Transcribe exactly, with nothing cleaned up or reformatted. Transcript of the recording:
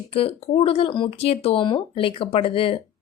கூடுதல் முக்கியத்துவமும் அளிக்கப்படுது.